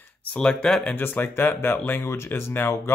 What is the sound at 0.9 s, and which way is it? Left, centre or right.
Speech, left.